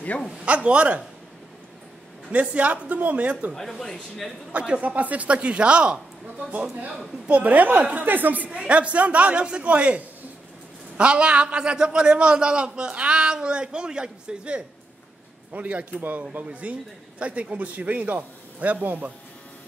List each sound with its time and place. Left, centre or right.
0.5 s a man's voice: right
2.3 s a man's voice: right
3.5 s speech: centre
4.5 s a man's voice: right
8.5 s a man's voice: right